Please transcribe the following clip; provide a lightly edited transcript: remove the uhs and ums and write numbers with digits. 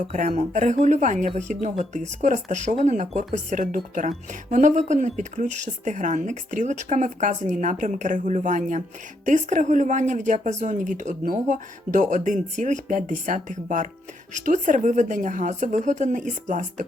Окремо. Регулювання вихідного тиску розташоване на корпусі редуктора. Воно виконане під ключ шестигранник, стрілочками вказані напрямки регулювання. Тиск регулювання в діапазоні від 1 до 1,5 бар. Штуцер виведення газу виготовлений із пластику.